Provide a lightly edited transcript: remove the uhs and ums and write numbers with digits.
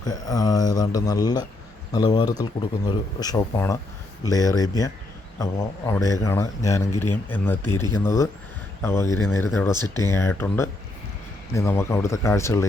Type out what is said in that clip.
ഏതാണ്ട് നല്ല നിലവാരത്തിൽ കൊടുക്കുന്നൊരു ഷോപ്പാണ് ലേ അറേബ്യ. അപ്പോൾ അവിടേക്കാണ് ഞാനും ഗിരിയും ഇന്നെത്തിയിരിക്കുന്നത്. അപ്പോൾ ഗിരി നേരത്തെ അവിടെ സിറ്റിംഗ് ആയിട്ടുണ്ട്. ഇനി നമുക്ക് അവിടുത്തെ കാഴ്ചകളിലേക്ക്.